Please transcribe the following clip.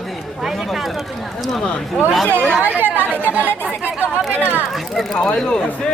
ওই যে দাদিকে বলে দিছে কিন্তু হবে না। খাওয়াইলো।